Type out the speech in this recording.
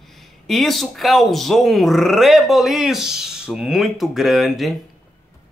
E isso causou um reboliço muito grande.